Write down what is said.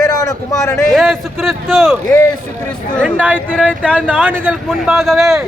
பேரான குமாரனே இயேசு கிறிஸ்து. இயேசு கிறிஸ்து. 2025 ஆண்டுகளுக்கு முன்பாகவே.